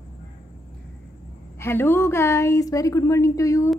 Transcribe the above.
Hello guys, very good morning to you.